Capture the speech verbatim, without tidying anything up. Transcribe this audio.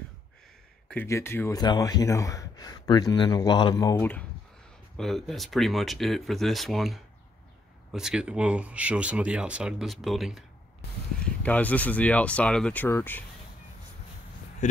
Could get to without, you know, breathing in a lot of mold. But that's pretty much it for this one. Let's get, we'll show some of the outside of this building. Guys, this is the outside of the church. It